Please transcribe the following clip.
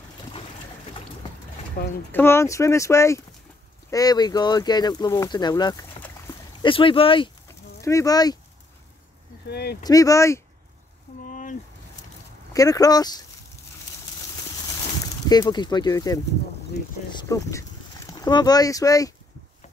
Come on, swim this way. There we go, again out of the water now, look. This way, boy. To me, boy. This way. To me, boy. Come on. Get across. Careful, keep my dirt in. Spooked. Come on, boy, this way.